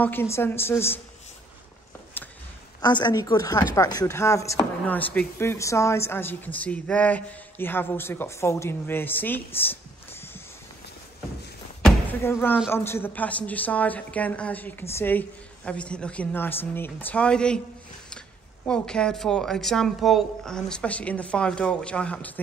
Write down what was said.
Parking sensors, as any good hatchback should have. It's got a nice big boot size, as you can see there. You have also got folding rear seats. If we go round onto the passenger side, again, as you can see, everything looking nice and neat and tidy. Well cared for example, and especially in the 5-door, which I happen to think